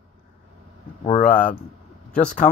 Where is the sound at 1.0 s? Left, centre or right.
Left.